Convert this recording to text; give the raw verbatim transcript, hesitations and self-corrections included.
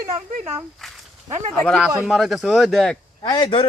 নাম, তুই নাম। নামে দেখ। আবার আসন মারাইতেছে, ওই দেখ। এই ধরে।